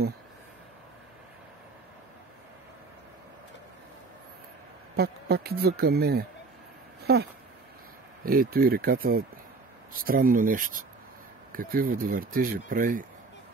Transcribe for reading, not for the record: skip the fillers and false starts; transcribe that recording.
Пак идва към мене. Ха! Ето и реката, странно нещо. Какви водовъртежи прави.